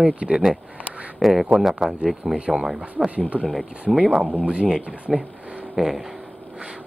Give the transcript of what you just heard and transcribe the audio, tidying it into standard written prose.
駅でね、こんな感じで駅名標もあります。まあ、シンプルな駅です。もう今はもう無人駅ですね。